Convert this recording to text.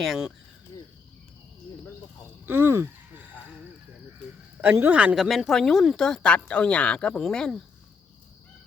ง นี่มันบ่เข้า อันอยู่หั่นก็แม่นพ่อยุ่นตัวตัดเอาหญ้าก็บักแม่น